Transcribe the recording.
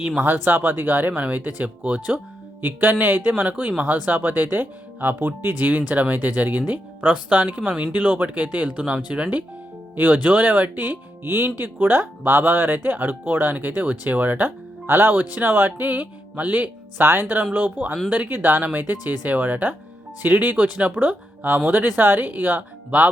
ఈ మహల్సాపతి గారే మనమైతే చెప్పుకోవచ్చు. ఇక్కడనే అయితే మనకు ఈ మహల్సాపతి అయితే పుట్టి జీవించడం అయితే జరిగింది. ప్రస్తుతానికి మనం ఇంటి లోపలికి అయితే వెళ్తున్నాం చూడండి. ఇగో జోలె బట్టి ఈ ఇంటికి కూడా బాబాగారు అయితే అడుక్కోవడానికి అయితే వచ్చేవాడట. అలా వచ్చిన వాటిని మళ్ళీ సాయంత్రం లోపు అందరికీ దానం అయితే చేసేవాడట. షిరిడీకి వచ్చినప్పుడు మొదటిసారి ఇక బాబా.